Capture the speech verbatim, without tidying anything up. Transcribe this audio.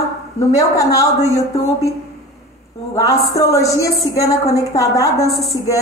No meu canal do YouTube, a Astrologia Cigana conectada à dança cigana.